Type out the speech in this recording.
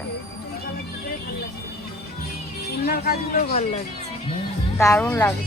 ওনার কাজগুলো ভালো লাগছে। দারুণ লাগছে।